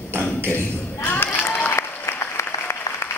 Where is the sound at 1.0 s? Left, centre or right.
Left.